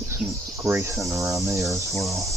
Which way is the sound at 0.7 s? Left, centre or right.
Right.